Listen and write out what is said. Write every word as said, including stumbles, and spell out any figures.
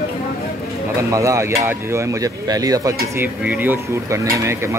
मतलब मज़ा आ गया आज जो है मुझे पहली दफ़ा किसी वीडियो शूट करने में कि।